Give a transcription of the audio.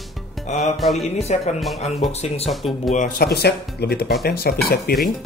Kali ini saya akan mengunboxing satu set, lebih tepatnya satu set piring.